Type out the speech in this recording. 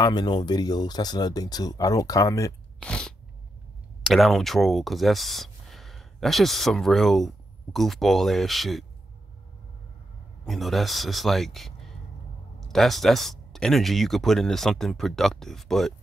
Comment on videos. That's another thing too. I don't comment and I don't troll, because that's just some real goofball ass shit. You know, that's energy you could put into something productive. But